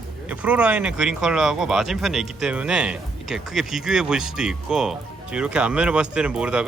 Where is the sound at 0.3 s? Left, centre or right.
Centre.